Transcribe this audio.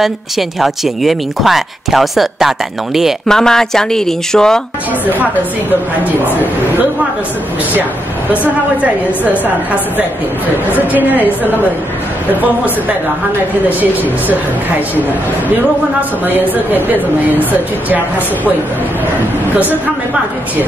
线条简约明快，调色大胆浓烈。妈妈江丽玲说：“ 其实画的是一个环景字，可是画的是不像，可是它会在颜色上，它是在点缀。可是今天的颜色那么的丰富，是代表他那天的心情是很开心的。你如果问他什么颜色可以变什么颜色去加，他是会的，可是他没办法去解。”